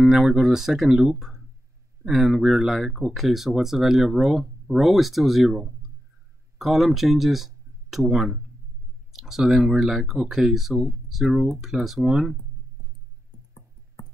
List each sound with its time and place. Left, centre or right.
0.0 s speech: centre